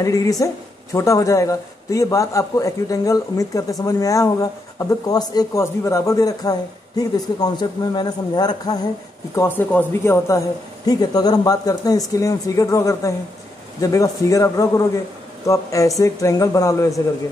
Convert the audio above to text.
90 degree से छोटा हो जाएगा। तो ये बात आपको एक्यूट एंगल उम्मीद करते समझ में आया होगा। अब cos A cos B बराबर दे रखा है, ठीक है, तो इसके कॉन्सेप्ट में मैंने समझा रखा है कि cos A cos B क्या होता है, ठीक है। तो अगर हम बात करते हैं, इसके लिए हम फिगर ड्रॉ करते हैं। जब एक फिगर आप ड्रॉ करोगे तो आप ऐसे एक ट्रायंगल बना लो ऐसे करके।